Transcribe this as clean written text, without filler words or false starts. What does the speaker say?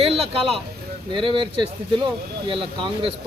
ఏళ్ల కళ నెరవేర్చే స్థితిలో ఇలా కాంగ్రెస్.